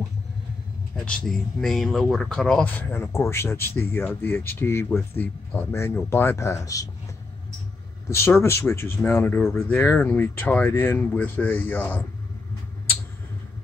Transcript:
That's the main low water cutoff, and of course that's the VXT with the manual bypass. The service switch is mounted over there, and we tied in with a